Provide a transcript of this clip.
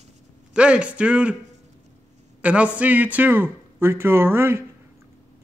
Thanks, dude. And I'll see you too, Riku, alright?